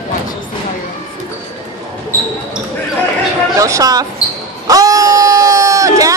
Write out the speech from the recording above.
Go Schaff. Oh,